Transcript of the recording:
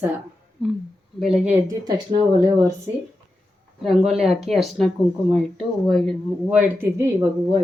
ಬೆಳಗ್ಗೆ ಎದ್ದಿದ ತಕ್ಷಣ ಒಲೆ ಒರೆಸಿ, ರಂಗೋಲಿ ಹಾಕಿ, ಅರಿಶಿನ ಕುಂಕುಮ ಇಟ್ಟು ಹೂವು ಇಡ್ತಿದ್ವಿ. ಇವಾಗ ಹೂವು.